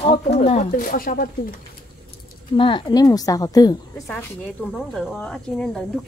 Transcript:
Mà nếu một sao họ từ. Cái xã thì tụi mong đợi ở trên nên đợi.